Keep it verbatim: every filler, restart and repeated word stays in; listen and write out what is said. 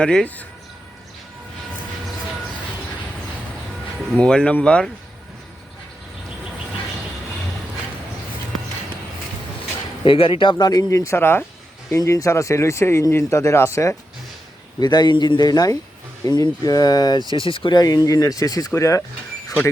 Mobile number. এই গাড়িটা আপনার ইঞ্জিন ছাড়া, ইঞ্জিন ছাড়া সেল হয়েছে। ইঞ্জিন তাদের আছে বিধায় ইঞ্জিন দেয় নাই। ইঞ্জিন চেসিস করে, ইঞ্জিনের চেসিস করে সঠিক।